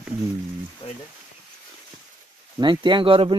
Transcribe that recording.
पहिला। नै त्यहाँ गएर पनि।